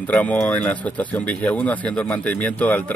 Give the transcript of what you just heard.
Entramos en la subestación Vigía 1 haciendo el mantenimiento al